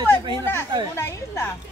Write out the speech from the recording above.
En una isla.